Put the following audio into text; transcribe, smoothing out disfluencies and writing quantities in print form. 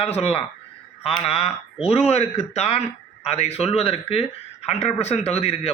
சொல்லலாம். ஆனால் ஒருவருக்குத்தான் அதை சொல்வதற்கு 100% தகுதி இருக்குது.